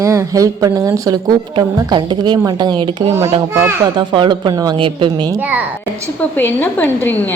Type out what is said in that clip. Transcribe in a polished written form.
Help பண்ணுங்கன்னு சொல்லி கூப்பிட்டோம்னா கண்டுக்கவே மாட்டாங்க, எடுக்கவே மாட்டாங்க. பாப்பா தான் ஃபாலோ பண்ணுவாங்க எப்பவுமே. லட்சு பாப்பா என்ன பண்ணுறீங்க?